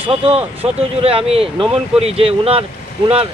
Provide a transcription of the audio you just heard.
শত শত জুড়ে আমি নমন করি যে উনার।